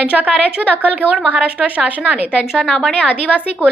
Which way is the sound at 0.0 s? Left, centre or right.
Right.